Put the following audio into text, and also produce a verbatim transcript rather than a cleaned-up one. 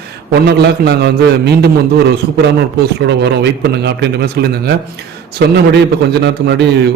One ஓ clock நாங்கள் வந்து மீண்டும் வந்து ஒரு சூப்பரான ஒரு போஸ்டரோட வரோம், வெயிட் பண்ணுங்க அப்படின்ற மாதிரி சொல்லியிருந்தாங்க. சொன்னபடி இப்போ கொஞ்ச நேரத்துக்கு முன்னாடி.